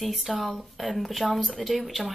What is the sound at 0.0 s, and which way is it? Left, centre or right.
Speech, centre.